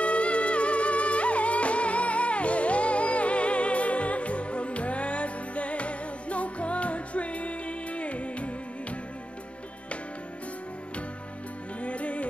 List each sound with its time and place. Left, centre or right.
0.0 s music: left
11.8 s music: left